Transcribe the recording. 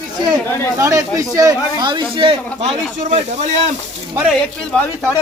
2100, 2150, 2200, 2200 रुपये double M. बरं, 21, 22, साडे.